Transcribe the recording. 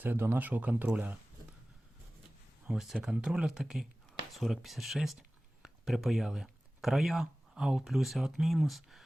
Це до нашого контролера. Ось це контролер такий 4056. Припаяли края, out плюс, out мінус.